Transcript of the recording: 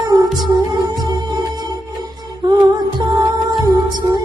છે, આ થાય છે.